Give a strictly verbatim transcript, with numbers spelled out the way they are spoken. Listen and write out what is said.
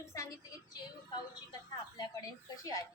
सांगितले की चेऊ काऊची कथा आपल्याकडे कशी आहे.